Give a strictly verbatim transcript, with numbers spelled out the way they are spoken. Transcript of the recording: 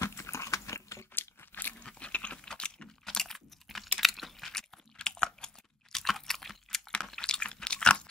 (no speech)